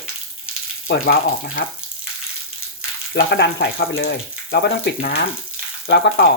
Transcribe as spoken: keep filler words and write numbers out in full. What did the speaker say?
เปิดวาล์วออกนะครับ เราก็ดันใส่เข้าไปเลย เราไม่ต้องปิดน้ำเราก็ต่อ